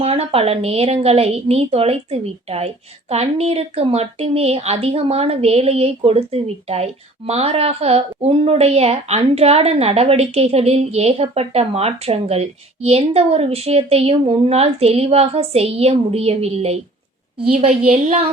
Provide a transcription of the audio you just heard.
பல நேரங்களை நீ தொலைத்து விட்டாய். கண்ணீருக்கு மட்டுமே அதிகமான வேலையை கொடுத்து விட்டாய். மாறாக உன்னுடைய அன்றாட நடவடிக்கைகளில் ஏகப்பட்ட மாற்றங்கள். எந்த ஒரு விஷயத்தையும் உன்னால் தெளிவாக செய்ய முடியவில்லை. இவையெல்லாம்.